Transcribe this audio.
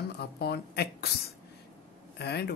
Upon x and.